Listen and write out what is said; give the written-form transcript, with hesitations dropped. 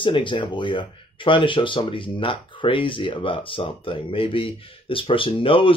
An example here, trying to show somebody's not crazy about something. Maybe this person knows